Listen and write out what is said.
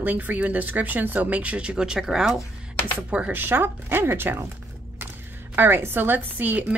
Link for you in the description, so make sure that you go check her out and support her shop and her channel. All right, so let's see.